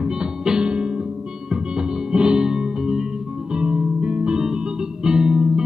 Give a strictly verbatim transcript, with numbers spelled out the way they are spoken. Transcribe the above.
(no speech)